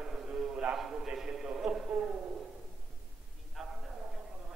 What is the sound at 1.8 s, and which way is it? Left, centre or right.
Speech, right.